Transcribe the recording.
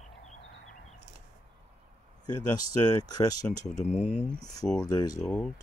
Okay, that's the crescent of the moon, 4 days old.